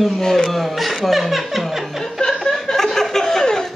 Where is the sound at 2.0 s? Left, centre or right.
Centre.